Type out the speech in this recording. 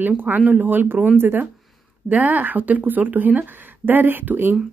أكلمكم عنه اللي هو البرونز ده هحط لكم صورته هنا. ده ريحته إيه؟